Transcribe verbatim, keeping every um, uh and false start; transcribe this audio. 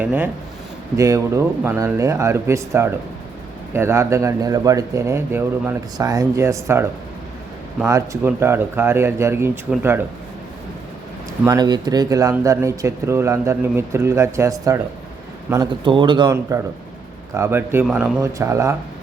దేవుడు మనల్ని అర్పిస్తాడు. యథార్థంగా నిలబడితేనే దేవుడు మనకి సహాయం చేస్తాడు, మార్చుకుంటాడు, కార్యాలు జరిగించుకుంటాడు. మన వ్యతిరేకులందరినీ, శత్రువులందరినీ మిత్రులుగా చేస్తాడు, మనకు తోడుగా ఉంటాడు. కాబట్టి మనము చాలా.